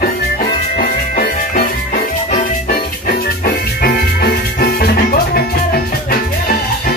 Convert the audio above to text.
¿Cómo quieres que le quiera?